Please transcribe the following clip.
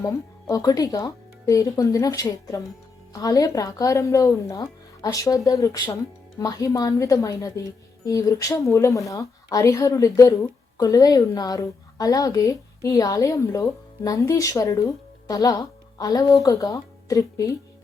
ఒకటిగా పేరు పొందిన క్షేత్రం. ఆలయ ప్రాకారంలో ఉన్న అశ్వత్థ వృక్షం మహిమాన్వితమైనది. ఈ వృక్ష మూలమున హరిహరులిద్దరూ కొలువై ఉన్నారు. అలాగే ఈ ఆలయంలో నందీశ్వరుడు తల అలవోకగా త్రిప్పి.